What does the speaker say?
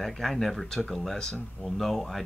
That guy never took a lesson. Well, no, I